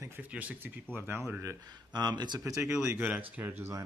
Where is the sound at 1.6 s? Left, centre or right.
Right.